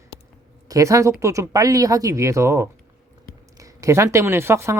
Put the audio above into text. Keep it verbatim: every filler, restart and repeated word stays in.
계산 속도 좀 빨리 하기 위해서 계산 때문에 수학 상황.